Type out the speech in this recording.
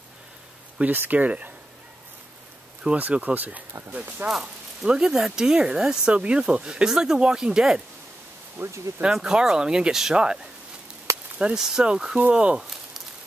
We just scared it. Who wants to go closer? Look at that deer. That is so beautiful. This is like The Walking Dead. Where'd you get And I'm Carl. I'm gonna get shot. That is so cool.